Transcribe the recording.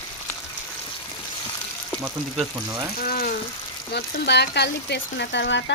మొత్తం తిప్పేసుకుంటున్నావా? మొత్తం బాగా కలిపేసుకున్న తర్వాత.